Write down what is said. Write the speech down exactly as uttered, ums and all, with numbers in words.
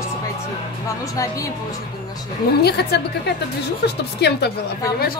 Пойти. Вам нужно обеим получить приглашение. Ну, мне хотя бы какая-то движуха, чтобы с кем-то была, понимаешь?